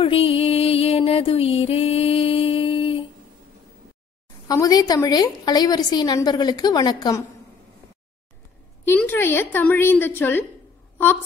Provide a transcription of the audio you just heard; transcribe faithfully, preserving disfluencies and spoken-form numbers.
மொழியே எனதுயிரே. அமுதே தமிழே அலைவரிசை நண்பர்களுக்கு வணக்கம். இன்றைய தமிழீந்த சொல்.